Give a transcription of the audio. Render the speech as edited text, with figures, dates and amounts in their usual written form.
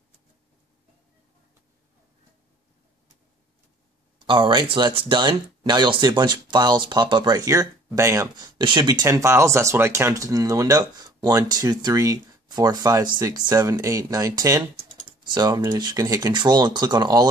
Alright, so that's done. Now you'll see a bunch of files pop up right here. Bam. There should be 10 files. That's what I counted in the window. 1, 2, 3, 4, 5, 6, 7, 8, 9, 10. So I'm just going to hit Control and click on all